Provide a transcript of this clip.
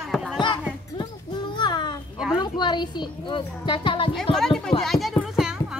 Belum keluar. Oh, belum keluar isi. Caca lagi. Boleh dibaju aja dulu sayang.